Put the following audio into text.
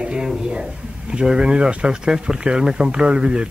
Came here. Yo he venido hasta usted porque él me compró el billete.